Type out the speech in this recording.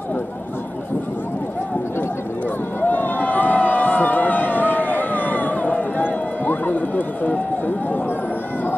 Ну, вроде бы тоже Советский Союз.